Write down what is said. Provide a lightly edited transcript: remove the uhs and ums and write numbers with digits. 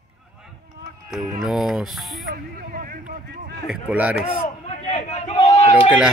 De unos escolares. Creo que la